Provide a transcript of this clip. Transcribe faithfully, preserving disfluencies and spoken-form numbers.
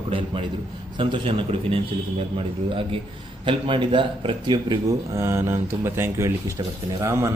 ಕೂಡ ಹೆಲ್ಪ್ ಮಾಡಿದರು. ಸಂತೋಷನ ಕೂಡ ಫಿನಾನ್ಷಿಯಲಿ ತುಂಬ ಹೆಲ್ಪ್ ಮಾಡಿದರು. ಹಾಗೆ ಹೆಲ್ಪ್ ಮಾಡಿದ ಪ್ರತಿಯೊಬ್ಬರಿಗೂ ಆ, ನಾನು ತುಂಬ thank you ಹೇಳಲಿಕ್ಕೆ ಇಷ್ಟಪಡ್ತೇನೆ. ರಾಮಣ್ಣ.